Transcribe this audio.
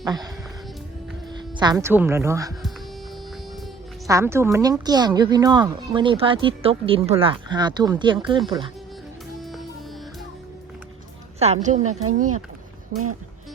ไป3 ทุ่มแล้วเนาะ3 ทุ่มมันยังแจ้งอยู่พี่น้องเมื่อนี้พระอาทิตย์ตกดินพุ่นละ5 ทุ่มเที่ยงคืนพุ่นละ3 ทุ่มนะคะ เงียบเนี่ย